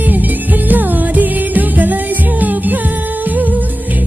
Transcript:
เห็นหล่อดีหนูก็เลยชอบเขา